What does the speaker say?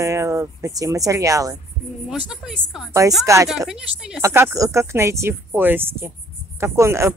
эти материалы? Ну, можно поискать. Поискать. Да, конечно, есть. А как найти в поиске? Как он?